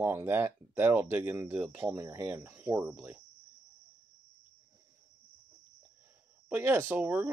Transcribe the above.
Long. That'll dig into the palm of your hand horribly. But yeah, so we're